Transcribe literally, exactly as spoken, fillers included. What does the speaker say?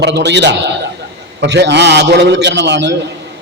പറഞ്ഞു തുടങ്ങിയതാണ്. പക്ഷേ ആ ആഗോളവൽക്കരണമാണ്.